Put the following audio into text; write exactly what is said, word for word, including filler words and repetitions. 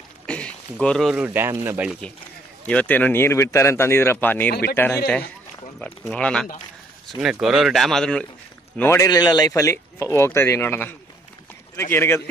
ಗೊರೂರು ಡ್ಯಾಮ್ನ ಬಳಿಗೆ. ಇವತ್ತೇನೋ ನೀರು ಬಿಡ್ತಾರೆ ಅಂತ ಅಂದಿದ್ರಪ್ಪ, ನೀರು ಬಿಟ್ಟಾರಂತೆ. ಬಟ್ ನೋಡೋಣ, ಸುಮ್ಮನೆ ಗೊರೂರು ಡ್ಯಾಮ್ ಆದ್ರೂ ನೋಡಿರಲಿಲ್ಲ ಲೈಫಲ್ಲಿ, ಹೋಗ್ತಾ ಇದೀವಿ ನೋಡೋಣ. ಏನಕ್ಕೆ?